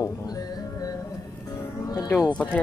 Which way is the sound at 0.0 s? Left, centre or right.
Left.